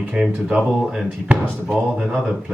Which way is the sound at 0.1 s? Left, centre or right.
Centre.